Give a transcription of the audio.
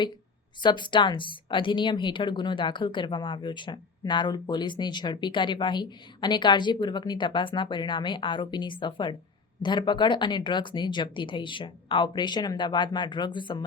સબસ્ટાન્સ અધિનિયમ હેઠળ ગુનો દાખલ કરવામાં આવ્યો છે. નારોલ પોલીસની ઝડપી કાર્યવાહી અને કાળજીપૂર્વકની તપાસના પરિણામે આરોપીની સફળ ધરપકડ અને ડ્રગ્સની જપ્તી થઈ છે. આ ઓપરેશન અમદાવાદમાં ડ્રગ્સ.